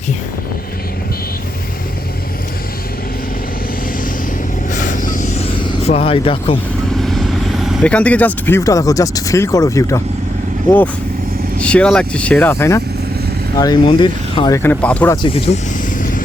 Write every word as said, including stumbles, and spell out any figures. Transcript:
ভাই দেখো, এখান থেকে জাস্ট ভিউটা দেখো, জাস্ট ফিল করো ভিউটা। ও সেরা লাগছে, সেরা, তাই না? আর এই মন্দির, আর এখানে পাথর আছে কিছু।